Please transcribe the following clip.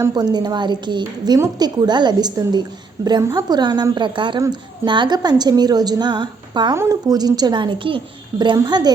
పొందిన వారికి విముక్తి కూడా లభిస్తుంది. బ్రహ్మ పురాణం ప్రకారం నాగపంచమి రోజున పామును పూజించడానికి.